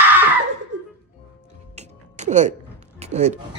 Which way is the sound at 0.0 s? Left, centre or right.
Centre.